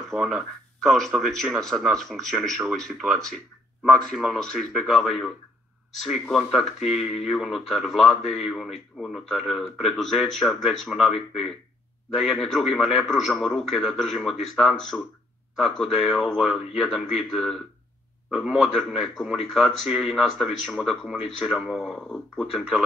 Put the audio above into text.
Telefona, kao što većina sad nas funkcioniše u ovoj situaciji. Maksimalno se izbegavaju svi kontakti i unutar vlade i unutar preduzeća, već smo navikli da jedni drugima ne pružamo ruke, da držimo distancu, tako da je ovo jedan vid moderne komunikacije i nastavit ćemo da komuniciramo putem telefona.